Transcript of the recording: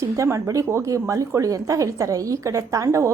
ಚಿಂತೆ ಮಾಡಬೇಡಿ, ಹೋಗಿ ಮಲ್ಕೊಳ್ಳಿ ಅಂತ ಹೇಳ್ತಾರೆ. ಈ ಕಡೆ ತಾಂಡವ.